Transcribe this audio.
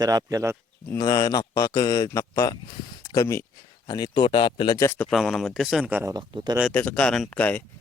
तर आपल्याला नफा कमी आणि तोटा आपल्याला जास्त प्रमाणामध्ये सहन करावा लागतो. तर त्याचं कारण काय?